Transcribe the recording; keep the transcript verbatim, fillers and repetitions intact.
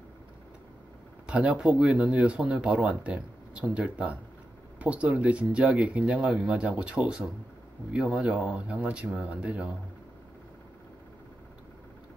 탄약 포구에 넣는데 손을 바로 안 뗀. 손절단. 포 쏘는데 진지하게 긴장감 임하지 않고 쳐웃음. 위험하죠. 장난치면 안 되죠.